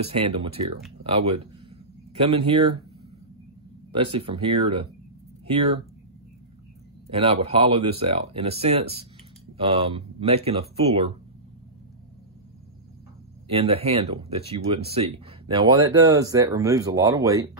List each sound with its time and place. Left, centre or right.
0.0 s speech: centre
3.9 s speech: centre
7.1 s speech: centre
13.5 s speech: centre